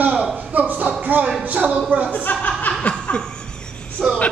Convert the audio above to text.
No, stop crying, shallow breaths. So.